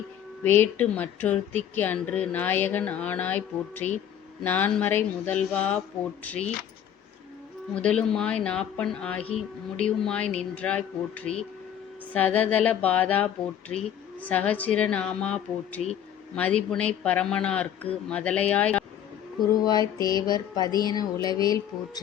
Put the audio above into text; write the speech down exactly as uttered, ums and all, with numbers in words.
வேட்டுமற் றொருத்திக்கு அன்று நாயகன் ஆனாய் போற்றி. நான்மறை முதல்வா போற்றி. முதலுமாய் நாப்பண் ஆகி முடிவுமாய் நின்றாய் போற்றி. சததள பாதா போற்றி. சகச்சிரநாமா போற்றி. மதிபுனைப் பரமனார்க்கு மதலையாய்க் குருவாய்த் தேவர் பதியென உளவேல் போற்றி.